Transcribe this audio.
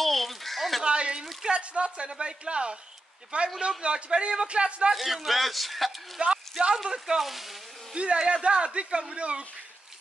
Omdraaien, je moet kletsnat zijn, dan ben je klaar. Je buik moet ook nat, je bent niet helemaal kletsnat, jongen. De andere kant. Die daar, ja daar, die kant moet ook.